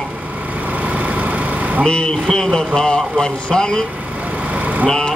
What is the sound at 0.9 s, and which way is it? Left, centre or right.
Vehicle, right.